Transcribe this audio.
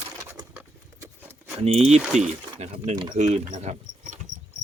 อันนี้24นะครับ1คืนนะครับ